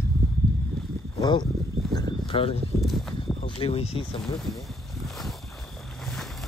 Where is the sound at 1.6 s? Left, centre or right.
Centre.